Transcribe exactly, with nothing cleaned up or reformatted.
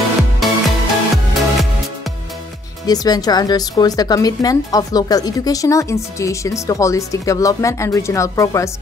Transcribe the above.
This venture underscores the commitment of local educational institutions to holistic development and regional progress.